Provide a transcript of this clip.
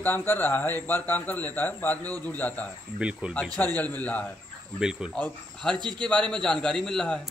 काम कर रहा है, एक बार काम कर लेता है, बाद में वो जुड़ जाता है। बिल्कुल। अच्छा रिजल्ट मिल रहा है। बिल्कुल। और हर चीज़ के बारे में जानकारी मिल रहा है।